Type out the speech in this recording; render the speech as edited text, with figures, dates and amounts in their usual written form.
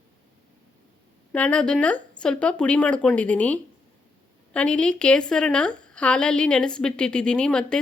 ನಾನು ಅದನ್ನು ಸ್ವಲ್ಪ ಪುಡಿ ಮಾಡ್ಕೊಂಡಿದ್ದೀನಿ. ನಾನಿಲ್ಲಿ ಕೇಸರನ್ನ ಹಾಲಲ್ಲಿ ನೆನೆಸ್ಬಿಟ್ಟಿಟ್ಟಿದ್ದೀನಿ ಮತ್ತು.